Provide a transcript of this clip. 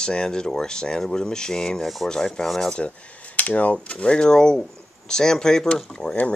Sanded or sanded with a machine. And of course, I found out that, you know, regular old sandpaper or emery.